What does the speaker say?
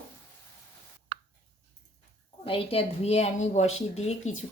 কড়াইটা ধুয়ে আমি বসিয়ে দিয়ে কিছু।